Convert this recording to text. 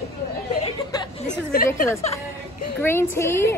This is ridiculous. Green tea.